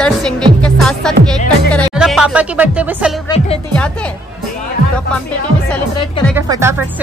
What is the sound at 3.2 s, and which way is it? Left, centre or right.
Speech, left.